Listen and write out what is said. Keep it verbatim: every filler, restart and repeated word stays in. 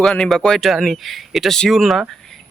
আনি বা কয়টা আনি এটা শিওর না।